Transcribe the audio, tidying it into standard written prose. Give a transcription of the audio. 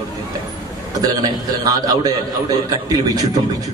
അതിലങ്ങനെ അവിടെ ഒരു കട്ടിൽ വെച്ചിട്ടുണ്ട്.